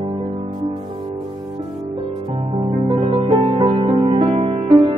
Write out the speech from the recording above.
(no speech)